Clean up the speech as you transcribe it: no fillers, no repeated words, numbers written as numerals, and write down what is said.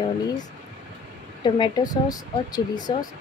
Mayonnaise, tomato sauce और chilli sauce.